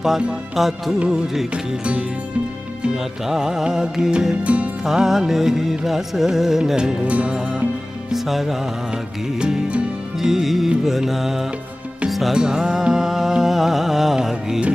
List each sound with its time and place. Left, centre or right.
0.6 s music: centre
3.0 s music: centre
4.4 s music: right
4.8 s music: centre
7.1 s music: right
8.1 s music: centre
8.9 s music: centre
10.1 s music: centre
12.4 s music: centre
12.9 s music: centre